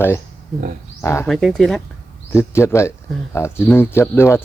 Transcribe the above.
ไป เอาไปจังซี่ละ ติด 7 ไว้ สิ 17 หรือว่า